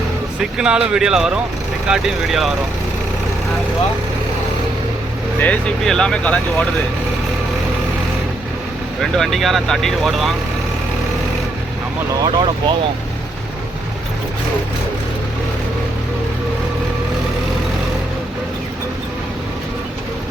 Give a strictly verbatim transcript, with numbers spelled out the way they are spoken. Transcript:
சிக்குனாலும் வீடியோவில் வரும், சிக்காட்டியும் வீடியோவில் வரும். ஜேசிபி எல்லாமே கலைஞ்சு ஓடுது. ரெண்டு வண்டிக்காரன் தட்டிட்டு ஓடுவான். நம்ம லோடோட போவோம்.